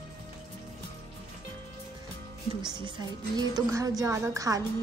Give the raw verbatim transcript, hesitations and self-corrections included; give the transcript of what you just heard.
दूसरी साइड ये तो घर ज़्यादा खाली।